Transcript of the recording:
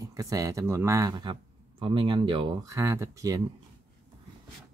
กระแสจำนวนมากนะครับ เพราะไม่งั้นเดี๋ยวค่าจะเพี้ยน